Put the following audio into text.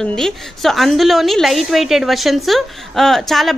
ఉంది. సో అందులోని light weighted versions చాలా.